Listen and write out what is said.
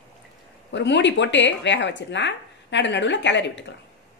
ஒரு மூடி போட்டு வேக வச்சிடலாம். நடு நடுவில் கிளறி விட்டுக்கலாம்.